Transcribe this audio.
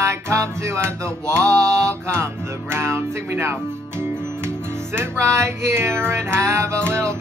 I come to at the wall, come the ground. Sing me now. Sit right here and have a little.